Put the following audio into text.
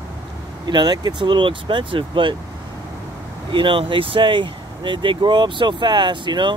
You know, that gets a little expensive, but, you know, they say they grow up so fast, you know.